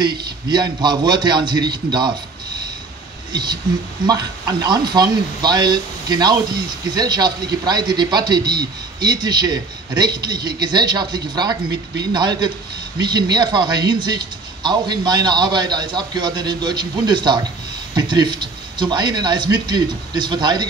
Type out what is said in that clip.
Ich hier ein paar Worte an Sie richten darf. Ich mache einen Anfang, weil genau die gesellschaftliche breite Debatte, die ethische, rechtliche, gesellschaftliche Fragen mit beinhaltet, mich in mehrfacher Hinsicht auch in meiner Arbeit als Abgeordneter im Deutschen Bundestag betrifft. Zum einen als Mitglied des Verteidigungsausschusses.